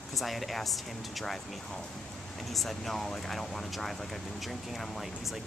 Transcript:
Because I had asked him to drive me home. And he said, no, like, I don't want to drive, like, I've been drinking. And I'm like, he's like,